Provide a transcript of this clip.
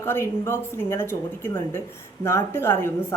ആൾക്കാർ ഇൻബോക്സിൽ ഇങ്ങനെ ചോദിക്കുന്നുണ്ട്, നാട്ടുകാരെ ഒന്ന്.